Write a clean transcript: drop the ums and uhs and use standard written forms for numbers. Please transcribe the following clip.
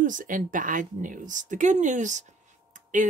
And bad news. The good news is